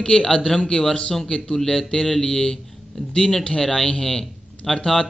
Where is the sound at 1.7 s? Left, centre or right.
Centre.